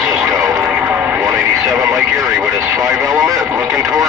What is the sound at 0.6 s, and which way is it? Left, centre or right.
Vehicle, centre.